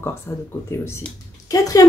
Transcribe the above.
Encore ça de côté aussi. Quatrième.